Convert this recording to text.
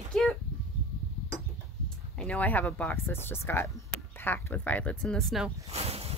Cute. I know I have a box that's just got packed with violets in the snow.